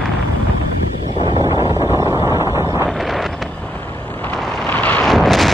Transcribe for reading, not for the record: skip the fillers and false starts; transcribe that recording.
(no speech)